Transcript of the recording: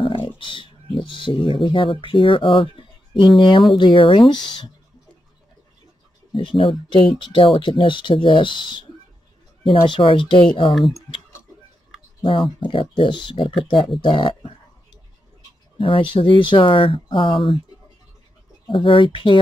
All right, let's see here. We have a pair of enameled earrings. There's no daint delicateness to this. You know, as far as date, well, I got this. I got to put that with that. All right, so these are a very pale